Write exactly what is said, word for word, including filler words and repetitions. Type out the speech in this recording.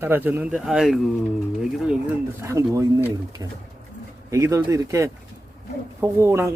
깔아줬는데, 아이고, 애기들 여기서 싹 누워있네. 이렇게 애기들도 이렇게 포근한.